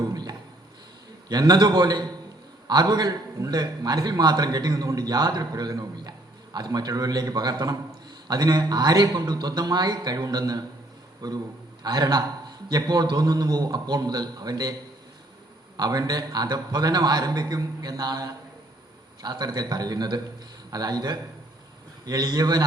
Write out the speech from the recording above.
എന്നതുപോലെ അറിവുകൾ ഉണ്ട്, മനസ്സിൽ മാത്രം കെട്ടി നിന്നുകൊണ്ട് യാതൊരു പ്രയോജനവുമില്ല. അത് മറ്റുള്ളവരിലേക്ക് പകർത്തണം. അതിന് ആരെക്കൊണ്ട് സ്വന്തമായി കഴിവുണ്ടെന്ന് ഒരു ധാരണ എപ്പോൾ തോന്നുന്നുവോ അപ്പോൾ മുതൽ അവന്റെ അധഃപതനം ആരംഭിക്കും എന്നാണ് ശാസ്ത്രത്തിൽ പറയുന്നത്. അതായത് എളിയവൻ.